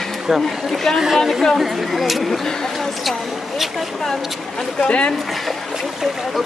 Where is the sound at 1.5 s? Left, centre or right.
Centre.